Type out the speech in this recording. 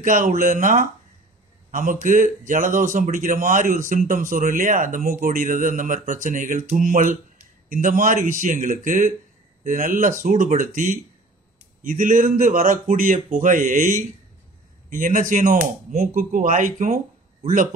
எதுக்காக உள்ளதுன்னா, நமக்கு ஜலதோஷம் பிடிக்கிற மாதிரி ஒரு சிம்டம்ஸ் வரும் இல்லையா, அந்த மூக்கு ஒடிகிறது, அந்த மாதிரி பிரச்சனைகள், தும்மல், இந்த மாதிரி விஷயங்களுக்கு இது நல்லா சூடுபடுத்தி இதிலிருந்து வரக்கூடிய புகையை நீங்கள் என்ன செய்யணும், மூக்குக்கும் வாய்க்கும் உள்ள.